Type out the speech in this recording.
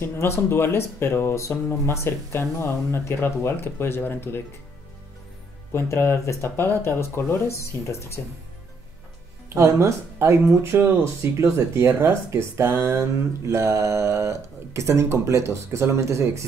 Sí, no son duales, pero son lo más cercano a una tierra dual que puedes llevar en tu deck. Puede entrar destapada, te da dos colores, sin restricción. Además, hay muchos ciclos de tierras que están incompletos, que solamente